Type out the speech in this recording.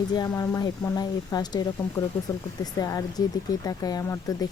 এই যে আমার মাহিব মনে হয় এই ফার্স্ট এরকম করে গোসল করতেছে, আর যেদিকেই তাকায় আমার তো দেখে।